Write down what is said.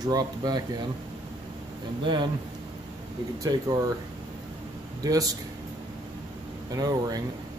Dropped back in, and then we can take our disc and O-ring.